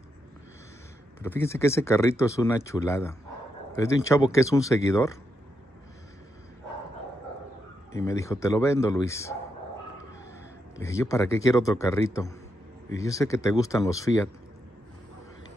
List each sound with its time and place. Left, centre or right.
1.2 s speech: centre
7.9 s speech: centre
10.8 s speech: centre